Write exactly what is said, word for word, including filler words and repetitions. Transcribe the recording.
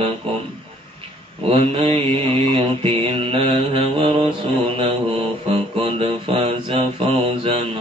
ومن يطع الله ورسوله فقد فاز فوزا.